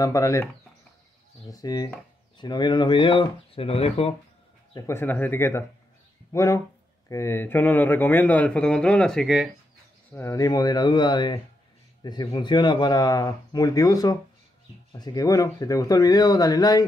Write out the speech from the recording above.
Lámpara LED. Si no vieron los videos, se los dejo después en las etiquetas. Bueno, que yo no lo recomiendo el fotocontrol, así que salimos de la duda de si funciona para multiuso. Así que bueno, si te gustó el video, dale like.